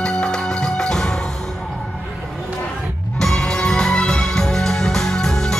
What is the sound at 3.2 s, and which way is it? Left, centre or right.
Music, centre.